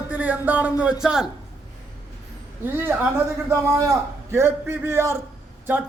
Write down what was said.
എന്താണെന്ന് വെച്ചാൽ ഈ അനധികൃതമായ KPBR.